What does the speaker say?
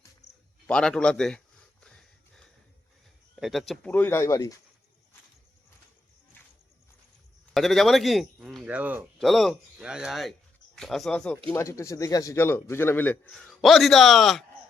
পাড়াটোলাতে। এটা হচ্ছে পুরোই রায়বাড়ি। বাজারে যাবো নাকি? যাবো। চলো। যাই। আসো আসো, কি মাছ উঠেছে দেখে আসি, চলো দুজনে মিলে। ও দিদা।